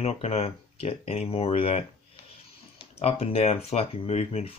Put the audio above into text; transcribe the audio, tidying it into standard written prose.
Not going to get any more of that up and down flappy movement.